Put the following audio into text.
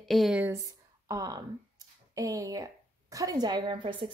Is a cutting diagram for a 6